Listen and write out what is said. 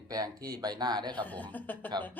แปลงที่ใบหน้าด้วยครับผมครับ